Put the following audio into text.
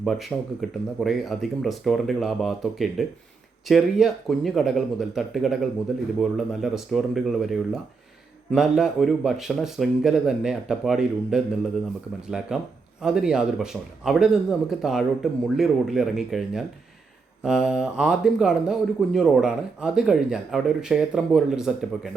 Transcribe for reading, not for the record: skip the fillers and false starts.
ഭക്ഷണമൊക്കെ കിട്ടുന്ന കുറേ അധികം റെസ്റ്റോറൻറ്റുകൾ ആ ഭാഗത്തൊക്കെ ഉണ്ട്. ചെറിയ കുഞ്ഞു കടകൾ മുതൽ തട്ടുകടകൾ മുതൽ ഇതുപോലുള്ള നല്ല റെസ്റ്റോറൻറ്റുകൾ വരെയുള്ള നല്ല ഒരു ഭക്ഷണ ശൃംഖല തന്നെ അട്ടപ്പാടിയിലുണ്ട് എന്നുള്ളത് നമുക്ക് മനസ്സിലാക്കാം. അതിന് യാതൊരു പ്രശ്നവുമില്ല. അവിടെ നിന്ന് നമുക്ക് താഴോട്ട് മുള്ളി റോഡിൽ ഇറങ്ങിക്കഴിഞ്ഞാൽ ആദ്യം കാണുന്ന ഒരു കുഞ്ഞു റോഡാണ്. അത് കഴിഞ്ഞാൽ അവിടെ ഒരു ക്ഷേത്രം പോലുള്ളൊരു സെറ്റപ്പൊക്കെ ഉണ്ട്.